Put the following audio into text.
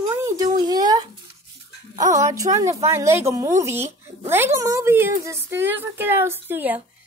What are you doing here? Oh, I'm trying to find Lego Movie. Lego Movie is a studio. Look at our studio.